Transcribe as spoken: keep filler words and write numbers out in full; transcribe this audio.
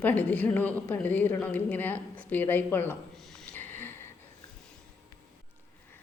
പണി തീരണോ പണി തീരണമെങ്കിൽ ഇങ്ങനെ സ്പീഡായി കൊള്ളാം.